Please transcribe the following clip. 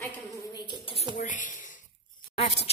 I can only make it to 4. I have to.